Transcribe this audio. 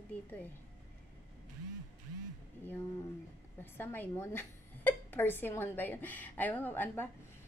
Dito eh. Yung, basta may mon. Persimmon ba yun? Ano ba?